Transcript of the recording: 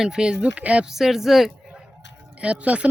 Facebook অ্যাপসের যে apps আছে।